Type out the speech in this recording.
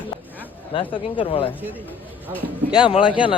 નાસ્તો કિંકર મળે? ક્યાં મળે? ક્યાં?